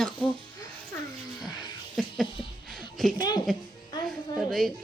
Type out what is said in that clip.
Ako. Aray.